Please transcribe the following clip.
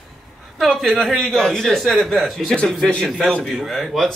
No, okay, now here you go. You just said it best. You said he was in Ethiopia, right? What's